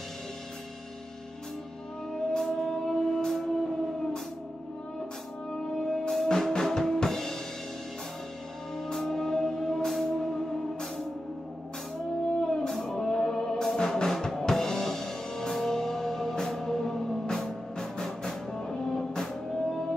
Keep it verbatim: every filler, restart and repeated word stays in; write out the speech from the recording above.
(no speech)